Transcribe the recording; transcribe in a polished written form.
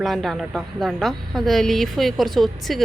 Plant ആണ് കേട്ടോ. ഇതുണ്ടോ, അത് ലീഫ് കുറച്ച് ഒച്ച്.